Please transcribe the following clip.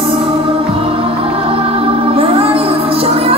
Where are you? Show me your